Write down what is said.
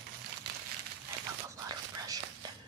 I felt a lot of pressure in.